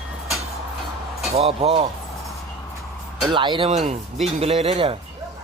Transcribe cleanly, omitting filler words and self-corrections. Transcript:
พอพอ ไหลนะมึง วิ่งไปเลยได้เนี่ย